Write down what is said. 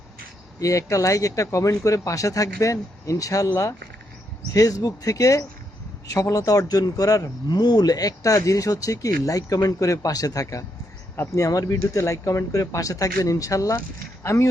এই একটা লাইক একটা কমেন্ট করে পাশে থাকবেন ইনশাল্লাহ। ফেসবুক থেকে সফলতা অর্জন করার মূল একটা জিনিস হচ্ছে কি, লাইক কমেন্ট করে পাশে থাকা। আপনি আমার ভিডিওতে লাইক কমেন্ট করে পাশে থাকবেন ইনশাল্লাহ, আমিও।